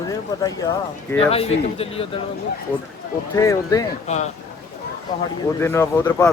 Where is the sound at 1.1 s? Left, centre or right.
Centre.